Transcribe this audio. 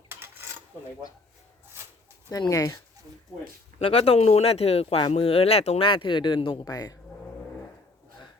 ต้นไหนวะ นั่นไง ต้นกล้วย แล้วก็ตรงนู้นน่ะเธอขวามือเออแหละตรงหน้าเธอเดินตรงไป